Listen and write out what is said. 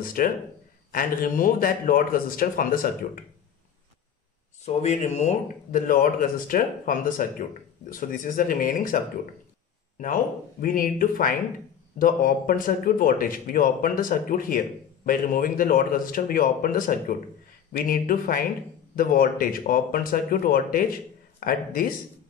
Resistor and remove that load resistor from the circuit. So we removed the load resistor from the circuit. So this is the remaining circuit. Now we need to find the open circuit voltage. We open the circuit here. By removing the load resistor, we open the circuit. We need to find the voltage, open circuit voltage at this